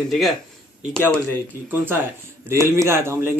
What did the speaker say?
ठीक है। ये क्या बोलते हैं कि कौन सा है, रियलमी का है, तो हम लेंगे।